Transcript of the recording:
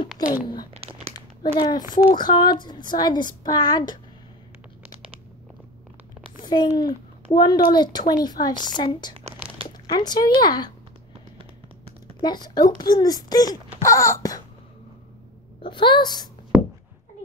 Thing. But there are 4 cards inside this bag. Thing, $1.25. And so yeah, let's open this thing up. But first,